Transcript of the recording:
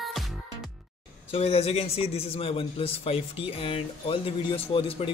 So guys, as you can see, this is my OnePlus 5T, and all the videos for this particular